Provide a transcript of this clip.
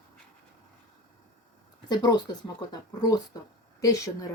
Це просто смакота, просто те, що не.